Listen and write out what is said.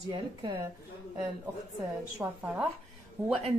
ديالك الأخت شوار فرح هو ان.